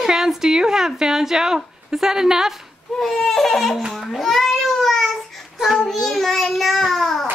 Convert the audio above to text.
Crowns do you have, Banjo? Is that enough? One was poking my nose.